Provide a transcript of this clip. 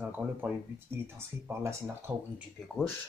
Le premier but, il est inscrit par Lassina Traoré du pied gauche.